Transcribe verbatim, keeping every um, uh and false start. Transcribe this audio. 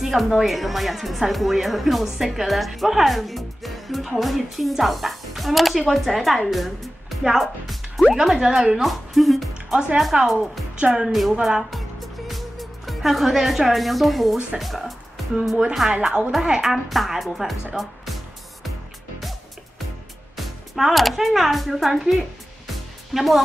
知咁多嘢噶嘛，人情世故嘅嘢佢邊度識嘅咧？都係要妥協遷就㗎。有冇試過姐弟戀？有，而家咪姐弟戀咯。我食一嚿醬料㗎啦，係佢哋嘅醬料都好好食㗎，唔會太辣，我覺得係啱大部分人食咯。馬來西亞小粉絲有冇諗？